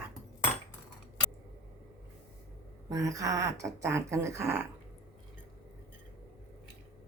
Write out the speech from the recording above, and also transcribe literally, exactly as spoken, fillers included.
มาค่ะจัดจานกันเลยค่ะ